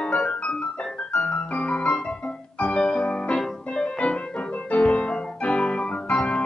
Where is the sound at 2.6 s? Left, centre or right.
Centre.